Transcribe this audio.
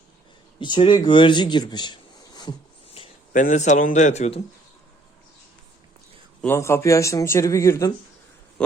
İçeriye güvercin girmiş. Ben de salonda yatıyordum. Ulan kapıyı açtım, içeri bir girdim.